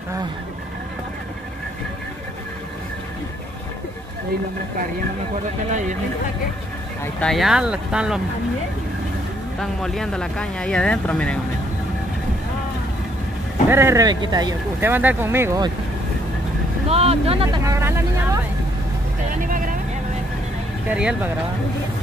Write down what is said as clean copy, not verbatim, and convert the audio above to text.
Ahí no me cargué, no me acuerdo que la hice. Ahí está, ya están moliendo la caña ahí adentro, miren, miren. Espérese, Rebequita, usted va a andar conmigo hoy. No, Jonathan, ¿agarrar la niña vos? Que ya ni va a grabar. Que Ariel va a grabar.